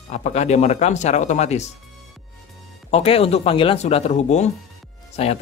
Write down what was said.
Apakah dia merekam secara otomatis? Oke, untuk panggilan sudah terhubung. Saya